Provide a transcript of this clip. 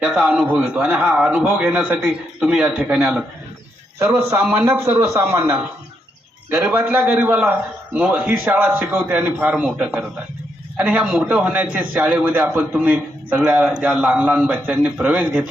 याचा अनुभव येतो आणि हा अनुभव घेण्यासाठी तुम्ही या ठिकाणी आलात. सर्वसामान्यात सर्वसामान्याला, गरीबातल्या गरीबाला ही शाळा शिकवते आणि फार मोठं करत आहे. आणि ह्या मोठं होण्याच्या शाळेमध्ये आपण तुम्ही सगळ्या ज्या लहान लहान बच्चांनी प्रवेश घेतला.